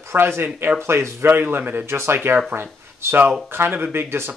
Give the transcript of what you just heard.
Present, AirPlay is very limited, just like AirPrint. So kind of a big disappointment.